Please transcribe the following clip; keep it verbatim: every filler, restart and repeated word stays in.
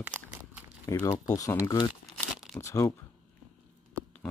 Maybe I'll pull something good. Let's hope.